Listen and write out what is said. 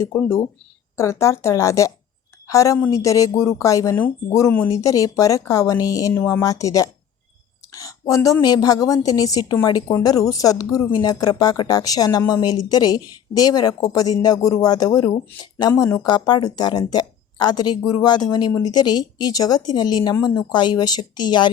ಕೊಂಡು ಕೃತಾರ್ಥಳಾದೆ. ಹರ ಮುನಿದರೆ ಗುರು ಕಾಯುವನು, ಗುರು ಮುನಿದರೆ ಪರಕಾವನೆ ಎನ್ನುವ ಮಾತಿದೆ. ಒಂದೊಮ್ಮೆ ಭಗವಂತನೇ ಸಿಟ್ಟು ಮಾಡಿಕೊಂಡರೂ ಸದ್ಗುರುವಿನ ಕೃಪಾ ಕಟಾಕ್ಷ ನಮ್ಮ ಮೇಲಿದ್ದರೆ ದೇವರ ಕೋಪದಿಂದ ಗುರುವಾದವರು ನಮ್ಮನ್ನು ಕಾಪಾಡುತ್ತಾರಂತೆ. ಆದರೆ ಗುರುವಾದವನೇ ಮುನಿದರೆ ಈ ಜಗತ್ತಿನಲ್ಲಿ ನಮ್ಮನ್ನು ಕಾಯುವ ಶಕ್ತಿ ಯಾರಿಗೂ.